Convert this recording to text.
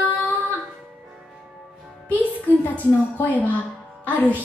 ピースくんたちの声はある日。